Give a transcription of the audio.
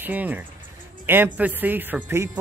Or empathy for people.